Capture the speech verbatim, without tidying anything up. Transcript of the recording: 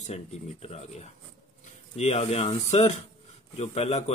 Centimetre आ गया। ये आ गया आंसर जो पहला।